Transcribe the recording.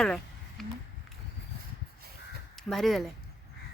भारी झालंय.